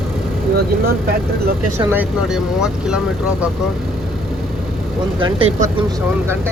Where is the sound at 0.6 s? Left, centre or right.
Right.